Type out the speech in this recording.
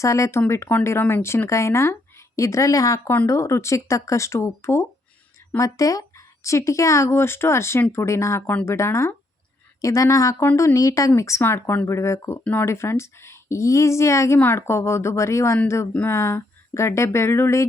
ಮಸಾಲೆ ತುಂಬಿಟ್ಕೊಂಡಿರೋ ಮೆಣಸಿನ್ಕಾಯಿನ ಇದರಲ್ಲೇ ಹಾಕ್ಕೊಂಡು ರುಚಿಗೆ ತಕ್ಕಷ್ಟು ಉಪ್ಪು ಮತ್ತು ಚಿಟಿಕೆ ಆಗುವಷ್ಟು ಅರ್ಶಿಣ ಪುಡಿನ ಹಾಕ್ಕೊಂಡು ಬಿಡೋಣ. ಇದನ್ನು ಹಾಕ್ಕೊಂಡು ನೀಟಾಗಿ ಮಿಕ್ಸ್ ಮಾಡ್ಕೊಂಡು ಬಿಡಬೇಕು. ನೋಡಿ ಫ್ರೆಂಡ್ಸ್, ಈಸಿಯಾಗಿ ಮಾಡ್ಕೋಬೋದು. ಬರೀ ಒಂದು ಗಡ್ಡೆ ಬೆಳ್ಳುಳ್ಳಿ.